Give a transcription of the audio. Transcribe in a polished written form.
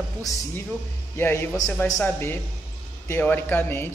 Possível, e aí você vai saber, teoricamente,